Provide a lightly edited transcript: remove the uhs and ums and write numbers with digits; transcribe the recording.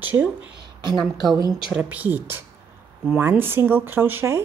2, and I'm going to repeat 1 single crochet.